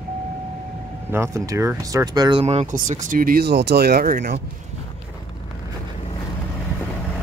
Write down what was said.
Nothing to her. Starts better than my uncle's 6.2 diesel, I'll tell you that right now.